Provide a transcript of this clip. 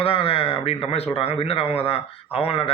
தான் அப்படின்ற மாதிரி சொல்கிறாங்க. வின்னர் அவங்க தான், அவங்கள நான்.